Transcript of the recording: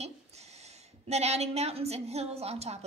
Then adding mountains and hills on top